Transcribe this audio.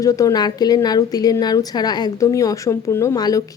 তো নারকেলের নাড়ু, তিলের নাড়ু ছাড়া একদমই অসম্পূর্ণ। মা লক্ষ্মী।